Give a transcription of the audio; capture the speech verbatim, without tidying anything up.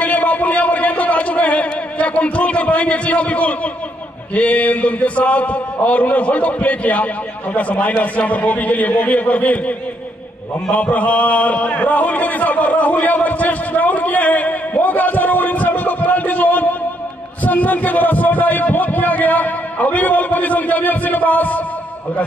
लिए बापू यहाँ पर गेंद तो आ चुके हैं, क्या कंट्रोल कर पाएंगे? जी हाँ बिल्कुल, गेंद उनके साथ और उन्हें hold up play किया। हल्का सा माइनस यहाँ पर बॉबी के लिए, बॉबी एक बार फिर लंबा प्रहार राहुल के दिशा पर। राहुल यहाँ पर चेस्ट डाउन किए हैं, मौका जरूर इन सब तो पेनल्टी जोन। चंदन के द्वारा shot I block किया गया। अभी भी बॉल पोजीशन के एफसी के पास। हल्का।